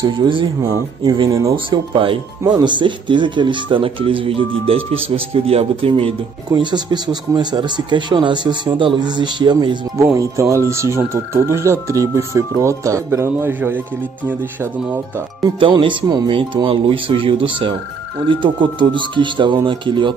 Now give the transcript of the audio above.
Seus dois irmãos, envenenou seu pai. Mano, certeza que ele está naqueles vídeos de 10 pessoas que o diabo tem medo. E com isso as pessoas começaram a se questionar se o Senhor da Luz existia mesmo. Bom, então Alice juntou todos da tribo e foi pro altar, quebrando a joia que ele tinha deixado no altar. Então, nesse momento, uma luz surgiu do céu, onde tocou todos que estavam naquele altar.